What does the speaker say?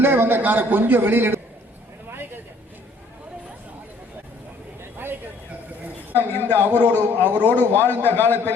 வந்த காரை கொஞ்சம் வெளியில் இந்த அவரோடு வாழ்ந்த காலத்தில்.